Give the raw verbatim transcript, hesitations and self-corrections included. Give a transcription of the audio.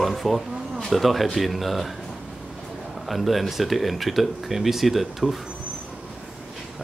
One four. The dog had been uh, under anesthetic and treated. Can we see the tooth?